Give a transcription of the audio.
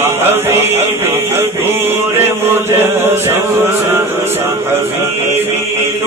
Habibi Noor मुजस्सम, Habibi.